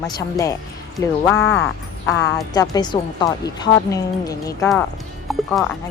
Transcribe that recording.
มาชำแหละ หรือว่า จะไปส่งต่ออีกทอดนึงอย่างนี้ก็ อันนั้น